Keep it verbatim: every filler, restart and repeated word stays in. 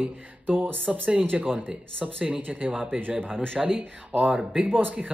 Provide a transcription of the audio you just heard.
तो सबसे नीचे कौन थे? सबसे नीचे थे वहां पे जय भानुशाली। और बिग बॉस की।